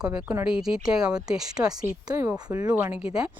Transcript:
ನೋಡಿ, ಈ ರೀತಿಯಾಗಿ ಅವತ್ತು ಎಷ್ಟು ಹಸಿ ಇತ್ತು, ಇವಾಗ ಫುಲ್ಲು ಒಣಗಿದೆ.